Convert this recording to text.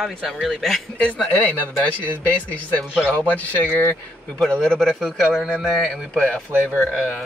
Probably something really bad. It's not. It ain't nothing bad. She said we put a whole bunch of sugar, we put a little bit of food coloring in there, and we put a flavor.